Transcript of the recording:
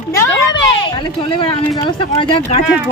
দৌড়াবে। তাহলে চলো এবার আমের ব্যবস্থা করা যাক। গাছে।